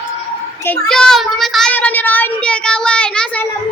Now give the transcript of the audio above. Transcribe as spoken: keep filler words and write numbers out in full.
Okay, jom. Semua saya ronda-ronda kawan. Assalamualaikum.